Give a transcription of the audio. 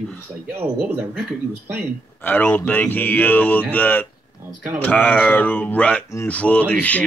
Just like, yo, what was that record you was playing? I don't think he ever got tired of writing for the show.